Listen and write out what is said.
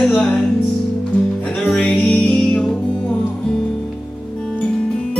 Headlights and the radio on.